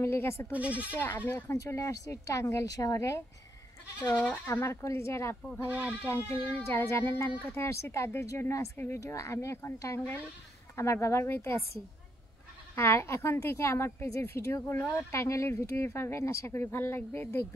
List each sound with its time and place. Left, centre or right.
0.0 s speech: left
0.5 s speech: centre
0.9 s speech: left
1.5 s speech: left
2.6 s speech: left
4.5 s speech: left
5.7 s speech: centre
6.0 s speech: left
9.9 s speech: left
10.8 s speech: left